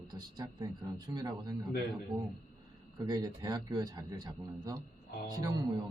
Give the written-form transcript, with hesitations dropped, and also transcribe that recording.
시작된 그런 춤이라고 생각을 네네. 하고 그게 이제 대학교에 자리를 잡으면서 실용무용.